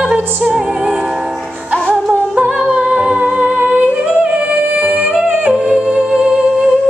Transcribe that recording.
Change. I'm on my way.